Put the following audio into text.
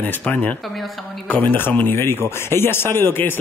En España. Comiendo jamón ibérico. Comiendo jamón ibérico. Ella sabe lo que es.